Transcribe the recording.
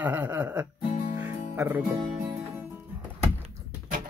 Arruco.